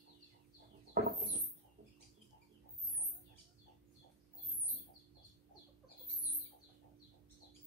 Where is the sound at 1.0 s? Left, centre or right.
Right.